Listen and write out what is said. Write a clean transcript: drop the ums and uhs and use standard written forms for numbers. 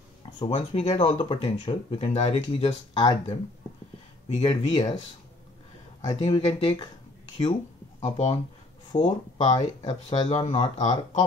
So once we get all the potential, we can directly just add them. We get Vs. I think we can take Q upon 4 pi epsilon naught R.